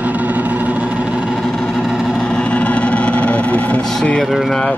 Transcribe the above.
If you can see it or not,